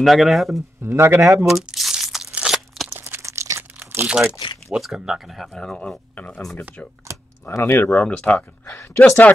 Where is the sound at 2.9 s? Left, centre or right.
Right.